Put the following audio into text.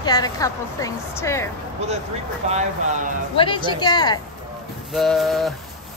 Get a couple things too. Well, the 3 for 5. What did you get? The.